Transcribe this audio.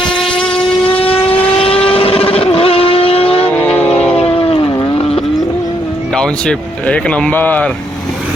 डाऊनशिफ्ट एक नंबर.